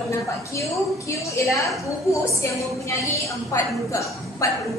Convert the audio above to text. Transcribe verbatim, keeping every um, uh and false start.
Nampak Q, Q ialah kubus yang mempunyai empat muka, empat permukaan.